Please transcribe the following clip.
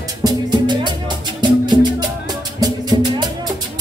17 años. 17 años.